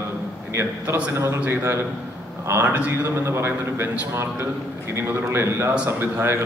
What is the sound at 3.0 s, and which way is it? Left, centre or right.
A man's voice, right.